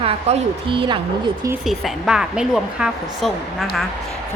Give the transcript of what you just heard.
ก็อยู่ที่หลังนี้อยู่ที่ 400,000 บาทไม่รวมค่าขนส่งนะคะ